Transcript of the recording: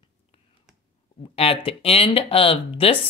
At the end of this